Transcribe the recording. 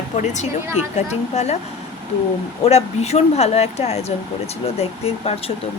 তারপরে ছিল cake cutting পালা। তো ওরা ভীষণ ভালো একটা আয়োজন করেছিল, দেখতেই পারছো তোমরা।